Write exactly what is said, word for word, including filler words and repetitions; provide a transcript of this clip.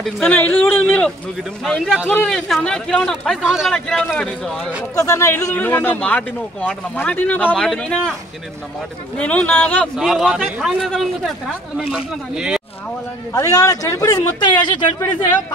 నా ఇల్లు చూడండి మీరు, నా ఇంట్లో చూడు, అందరూ కిరా ఉన్నాం, పది సంవత్సరాల కిరా ఉన్నా. ఒక్కసారి నా ఇల్లు చూడండి. మాట ఒక మాట, నేను నాకు మీరు పోతే కాంగ్రెస్ వాళ్ళు పోతే మేము మనుషులం. అది కావాలి, జడ్పీటీసీ మొత్తం వేసి జడ్పీటీసీ.